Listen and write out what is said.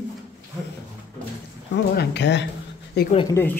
Oh, I don't care. All I can do is.